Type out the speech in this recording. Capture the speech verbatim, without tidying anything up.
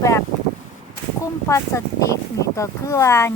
แบบ คลุมพลาสติกนี่ก็คือว่า